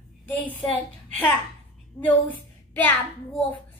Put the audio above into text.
They said, "Ha, those bad wolf.